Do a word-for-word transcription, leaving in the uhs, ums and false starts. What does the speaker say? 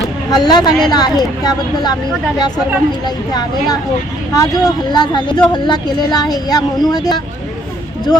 हल्ला झालेला आहे, त्याबद्दल आम्ही या सर्व महिला इथे आलेला आहोत. हा जो हल्ला झाले जो हल्ला केलेला आहे, या मनुवादी जो.